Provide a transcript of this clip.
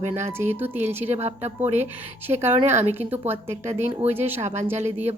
না, যেহেতু তেল ছিটে ভাবটা পড়ে, সে কারণে আমি কিন্তু প্রত্যেকটা দিন ওই যে সাবান জালি দিয়ে।